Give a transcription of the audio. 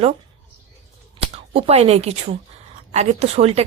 উপায় নেই কিছু। আগে তো শরীরটা।